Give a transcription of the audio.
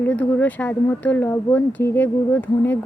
হলুদ গুঁড়ো, স্বাদ মতো লবণ, জিরে গুঁড়ো, ধনে।